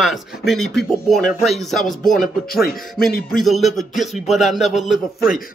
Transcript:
Many people born and raised, I was born and betrayed. Many breathe and live against me, but I never live afraid.